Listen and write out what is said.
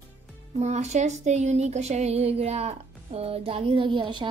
मग अशाच ते युनिक अशा वेगवेगळ्या जागी जागी अशा.